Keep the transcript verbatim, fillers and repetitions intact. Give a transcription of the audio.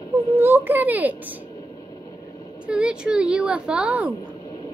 Look at it! It's a literal U F O.